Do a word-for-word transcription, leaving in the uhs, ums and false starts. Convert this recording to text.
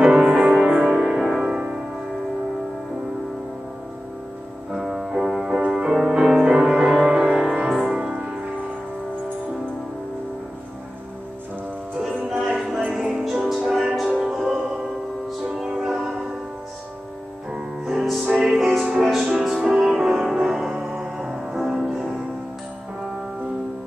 Good night, my angel, time to close your eyes and save these questions for another day.